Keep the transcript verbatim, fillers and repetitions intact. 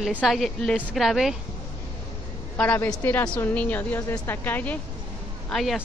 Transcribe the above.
Les, les grabé para vestir a su niño Dios de esta calle. Haya.